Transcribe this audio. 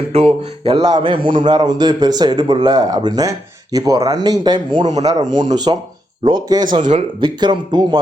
2 எல்லாமே 3 மணி நேரம் வந்து பெருசாக எடுபடல அப்படின்னு. இப்போது ரன்னிங் டைம் 3 மணி நேரம் 3 நிமிஷம். லோகேஷ் அவர்கள் விக்ரம் 2.